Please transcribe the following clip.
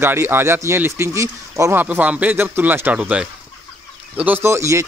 गाड़ी आ जाती है लिफ्टिंग की और वहाँ पे फार्म पे जब तुलना स्टार्ट होता है। तो दोस्तों ये।